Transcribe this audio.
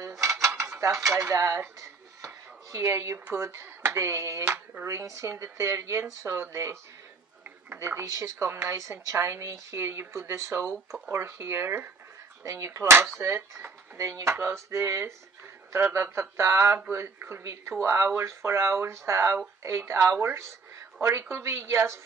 Stuff like that. Here you put the rinsing detergent so the dishes come nice and shiny. Here you put the soap, or here. Then you close it. Then you close this. Ta ta ta ta. It could be 2 hours, 4 hours, 8 hours, or it could be just